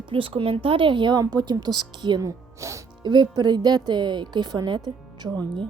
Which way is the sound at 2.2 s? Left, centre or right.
Right.